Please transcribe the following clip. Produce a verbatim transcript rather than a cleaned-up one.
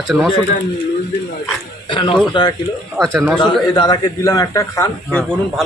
আচ্ছা, নশো। নশো টাকা কিলো। আচ্ছা, নশো। এই দাদাকে দিলাম একটা, খান, খেয়ে বলুন ভালো।